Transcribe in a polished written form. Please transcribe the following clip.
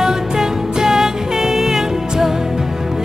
จางๆให้ยังจด